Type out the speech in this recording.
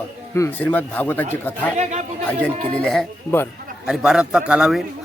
श्रीमद भागवताची कथा आयोजन केलेली आहे. आणि 12 वाजता कालावेल.